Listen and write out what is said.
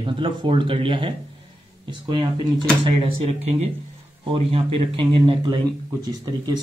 मतलब फोल्ड कर लिया है। इसको यहाँ पे नीचे की साइड ऐसे रखेंगे और यहाँ पे रखेंगे नेक लाइन कुछ इस तरीके से।